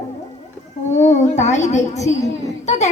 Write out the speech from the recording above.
ও তাই দেখছি। তা।